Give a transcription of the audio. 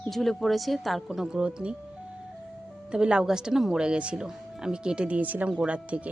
ঝুলে পড়েছে, তার কোনো গ্রোথ নেই। তবে লাউ গাছটা না মরে গেছিলো, আমি কেটে দিয়েছিলাম গোড়ার থেকে।